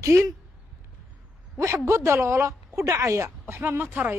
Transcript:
Laakiin wax godaloola ku dhacaya waxba ma tarayo.